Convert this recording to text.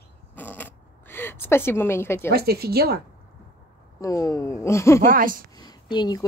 Спасибо, я не хотела. Вась, ты офигела? Вась. Я не.